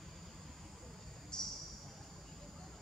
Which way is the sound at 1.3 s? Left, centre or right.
Centre.